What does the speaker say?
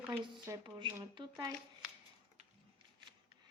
Koniec sobie położymy tutaj.